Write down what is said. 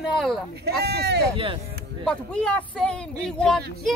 Assistance. Yes. But we are saying we want